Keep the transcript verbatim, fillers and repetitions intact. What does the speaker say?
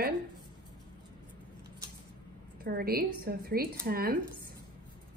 thirty, so three tenths.